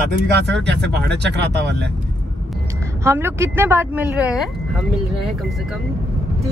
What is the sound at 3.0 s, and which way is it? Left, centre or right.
Speech, centre.